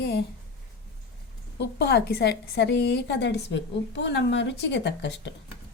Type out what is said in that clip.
ಉಪ್ಪು ಹಾಕಿ ಸರಿ ಕದಡಿಸಬೇಕು. ಉಪ್ಪು ನಮ್ಮ ರುಚಿಗೆ ತಕ್ಕಷ್ಟು.